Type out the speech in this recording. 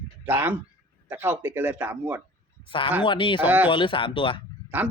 สามแต่เข้าติดกันเลยสามงวด สามงวดนี่สองตัวหรือสามตัว สาม